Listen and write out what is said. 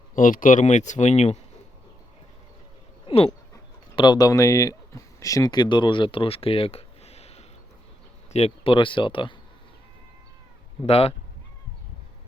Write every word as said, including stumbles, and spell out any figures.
От кормить свиню. Ну, правда, в неї щенки дороже трошки, як, як поросята. Да?